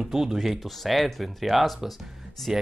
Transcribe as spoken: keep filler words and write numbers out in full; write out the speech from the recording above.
Tudo do jeito certo, entre aspas, se é.